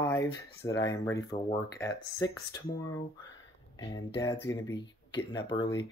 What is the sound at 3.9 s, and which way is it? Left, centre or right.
Speech, centre.